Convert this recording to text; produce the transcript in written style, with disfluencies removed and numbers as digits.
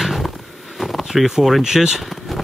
3 or 4 inches.